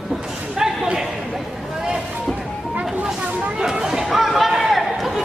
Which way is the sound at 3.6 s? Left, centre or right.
Centre.